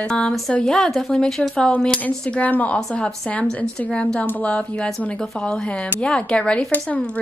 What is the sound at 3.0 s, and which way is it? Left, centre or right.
Speech, left.